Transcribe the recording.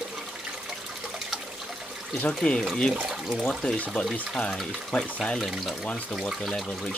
It's okay if the water is about this high, it's quite silent, but once the water level reaches